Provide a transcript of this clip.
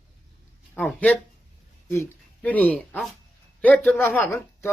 เอาเฮ็ดอีกอยู่นี่ เอาเฮ็ดจนว่าฮอดมัน